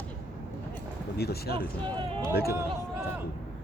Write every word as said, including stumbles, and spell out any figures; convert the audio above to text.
뭐 니도 시야를 좀 넓게 봐라. 자꾸.